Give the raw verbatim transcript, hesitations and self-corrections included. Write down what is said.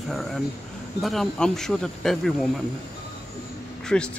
Her, and but I'm, I'm sure that every woman, Christian.